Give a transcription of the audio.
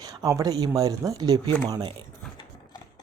അവിടെ ഈ മരുന്ന് ലഭ്യമാണ്.